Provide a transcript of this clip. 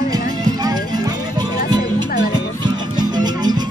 La segunda, la de.